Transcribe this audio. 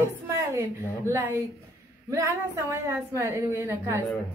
Smiling. No. Like, I don't understand why you smile anyway in a car.